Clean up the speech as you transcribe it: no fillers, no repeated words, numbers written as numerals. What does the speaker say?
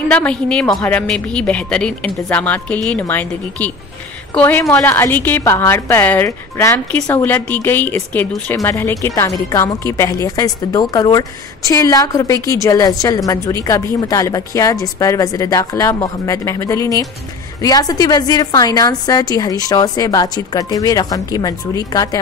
आइंदा महीने मुहर्रम में भी बेहतरीन इंतजामात के लिए नुमाइंदगी की। कोहे मौला अली के पहाड़ पर रैंप की सहूलत दी गई। इसके दूसरे मरहले के तामीरी कामों की पहली किस्त 2 करोड़ 6 लाख रुपए की जल्द अज जल्द मंजूरी का भी मुतालबा किया, जिस पर वज़ीर दाखिला मोहम्मद महमूद अली ने रियासती वज़ीर फाइनेंस टी हरीश राव से बातचीत करते हुए रकम की मंजूरी का।